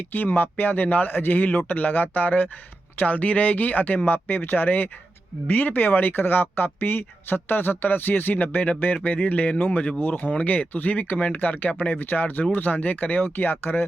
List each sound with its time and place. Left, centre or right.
0.1 s speech: left